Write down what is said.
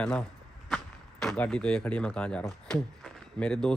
है ना, तो गाड़ी तो ये खड़ी है, मैं कहाँ जा रहा हूँ। मेरे दोस्त।